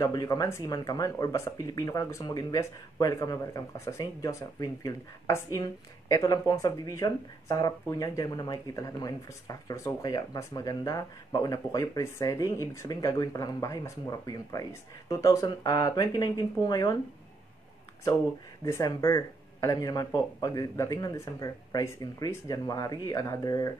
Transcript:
ka man, seaman ka man, or basta Pilipino ka na gusto mag-invest, welcome na welcome ka sa St. Joseph Winfield. As in, eto lang po ang subdivision. Sa harap po niya, dyan mo na makikita lahat ng mga infrastructure. So, kaya mas maganda, mauna po kayo pre-selling. Ibig sabihin, gagawin pa lang ang bahay, mas mura po yung price. 2019 po ngayon. So, December. Alam niyo naman po, pagdating ng December, price increase. January, another